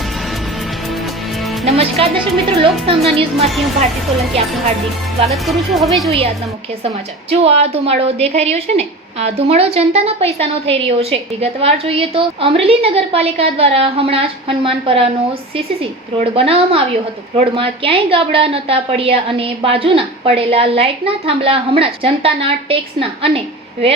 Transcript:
નમસ્કાર દર્શક મિત્રો, લોક સામના ન્યૂઝમાંથી હું ભારતી સોલંકી આપનું હાર્દિક સ્વાગત કરું છું. હવે જોઈએ આજના મુખ્ય સમાચાર. જો આ ધુમાડો દેખાઈ રહ્યો છે ને, આ ધુમાડો જનતાના પૈસાનો થઈ રહ્યો છે. વિગતવાર જોઈએ તો અમરેલી નગરપાલિકા દ્વારા હમણાં જ હનુમાનપરાનો સીસીસી રોડ બનાવવામાં આવ્યો હતો. રોડમાં ક્યાંય ગાબડા નતા પડ્યા અને બાજુના પડેલા લાઇટના થાંભલા હમણાં જ જનતાના ટેક્સના અને